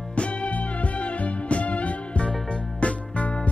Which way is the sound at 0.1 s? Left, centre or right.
Left.